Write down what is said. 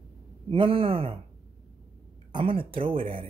No, no, no, no, no. I'm going to throw it at it.